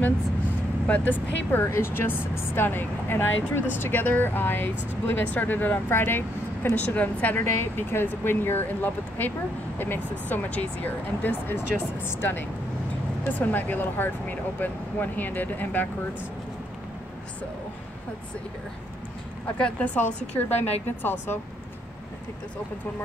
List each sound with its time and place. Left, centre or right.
0.8 s speech: left
1.6 s speech: left
7.4 s speech: left
19.6 s speech: left